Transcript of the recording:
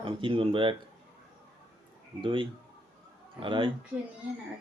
আমি তিন গুনবো, 1, 2, 2.5। মুখে নিয়ে।